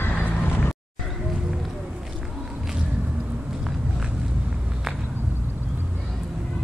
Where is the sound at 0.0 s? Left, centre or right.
Left.